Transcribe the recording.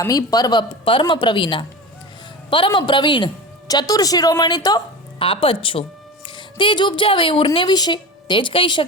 પરમ પ્રવીણા, પરમ પ્રવીણ ચતુર શિરોમણી તો આપ જ છો. તે જ ઉપજાવે ઉરને વિશે તે જ કહી શકે.